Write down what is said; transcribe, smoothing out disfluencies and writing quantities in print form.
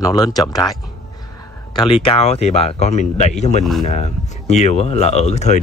Nó lên chậm trái. Kali cao thì bà con mình đẩy cho mình nhiều là ở cái thời.